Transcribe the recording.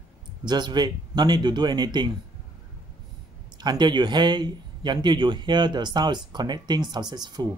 Just wait, no need to do anything until you hear the sound is connecting successful.